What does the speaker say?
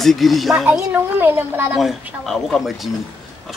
Zigiri ya. Ma ɛyi no home no mbra na metwa. Ah, wo ka ma gyimi.